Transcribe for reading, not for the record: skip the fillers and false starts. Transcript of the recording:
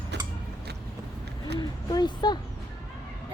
또 있어?